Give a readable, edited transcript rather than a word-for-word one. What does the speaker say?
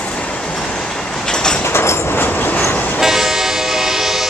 (no speech)